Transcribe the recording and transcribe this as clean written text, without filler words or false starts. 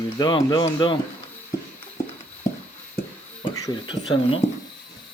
Devam, devam, devam. Bak şöyle tut sen onu.